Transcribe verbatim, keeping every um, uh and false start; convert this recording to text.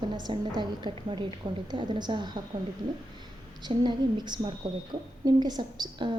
ಸಣ್ಣದಾಗಿ ಕಟ್ ಮಾಡಿ ಇಟ್ಕೊಂಡಿದ್ದೆ, ಅದನ್ನು ಸಹ ಹಾಕ್ಕೊಂಡಿದ್ದೀನಿ. ಚೆನ್ನಾಗಿ ಮಿಕ್ಸ್ ಮಾಡ್ಕೋಬೇಕು. ನಿಮಗೆ ಸಪ್.